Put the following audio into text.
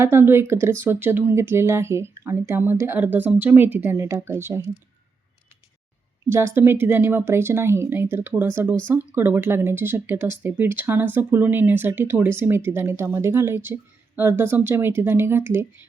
तांदूळ एकत्रित स्वच्छ धुवून घेतलेला आहे आणि त्यामध्ये अर्धा चमचा मेथीदाणे टाकायचे आहेत. जास्त मेथीदाणे वापरायचे नाही, नाहीतर थोडासा डोसा कडवट लागण्याची शक्यता असते. पीठ छान असं फुलून येण्यासाठी थोडेसे मेथीदाणे त्यामध्ये घालायचे. अर्धा चमचा मेथीदाणे घातले.